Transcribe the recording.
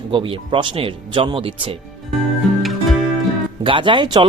গভীর প্রশ্নের জন্ম দিচ্ছে। গাজায়।